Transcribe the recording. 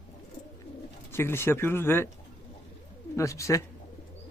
Çekiliş yapıyoruz ve nasipse.